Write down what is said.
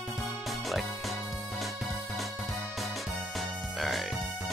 Like, alright.